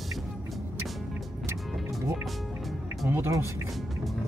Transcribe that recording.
お、桃太郎線。